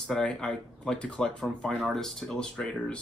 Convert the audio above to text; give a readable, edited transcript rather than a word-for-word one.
That I like to collect from fine artists to illustrators.